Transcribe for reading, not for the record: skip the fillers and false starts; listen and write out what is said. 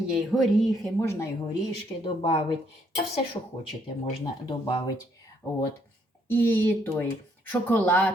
Є й горіхи, можна і горішки додати, та все, що хочете, можна додати. От. І той шоколад.